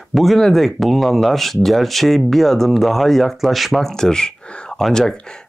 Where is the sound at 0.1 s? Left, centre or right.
Centre.